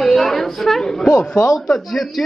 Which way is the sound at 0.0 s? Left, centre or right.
Centre.